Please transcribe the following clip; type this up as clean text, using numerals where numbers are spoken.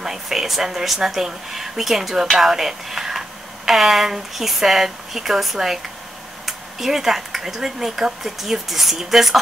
My face and there's nothing we can do about it. And he goes like, "You're that good with makeup that you've deceived us.